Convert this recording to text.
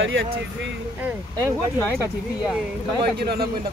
Angalia TV. Huwa tunaweka TV ya. Kama wengine wanavyoenda.